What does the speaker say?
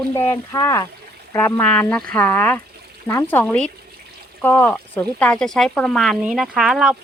นแดงค่ะ ประมาณนะคะ น้ำ2 ลิตร ก็โสภิตาจะใช้ประมาณนี้นะคะ เรา